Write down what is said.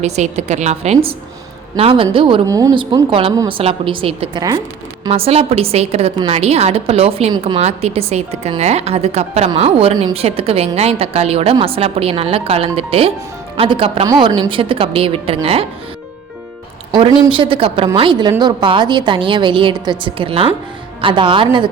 சேர்த்துக்கலாம் ஃப்ரெண்ட்ஸ். நான் வந்து ஒரு 3 ஸ்பூன் குழம்பு மசாலா பொடி சேர்த்துக்கிறேன். மசாலா பொடி சேர்க்குறதுக்கு முன்னாடி அடுப்பை லோ ஃப்ளேமுக்கு மாற்றிட்டு சேர்த்துக்கோங்க. அதுக்கப்புறமா ஒரு நிமிஷத்துக்கு வெங்காயம் தக்காளியோட மசாலா பொடியை நல்லா கலந்துட்டு அதுக்கப்புறமா ஒரு நிமிஷத்துக்கு அப்படியே விட்டுருங்க. ஒரு நிமிஷத்துக்கு அப்புறமா இதுலேருந்து ஒரு பாதியை தனியாக வெளியே எடுத்து வச்சுக்கிடலாம். அது ஆறுனதுக்கு.